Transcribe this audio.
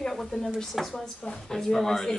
Figure out what the number 6 was, but I It's from our realized.